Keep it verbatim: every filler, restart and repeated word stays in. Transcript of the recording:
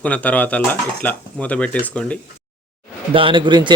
తర్వాత ఇట్లా మూత పెట్టేసుకోండి. దాని గురించి.